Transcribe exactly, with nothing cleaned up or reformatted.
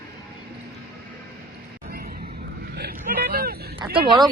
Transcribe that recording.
এত বড়।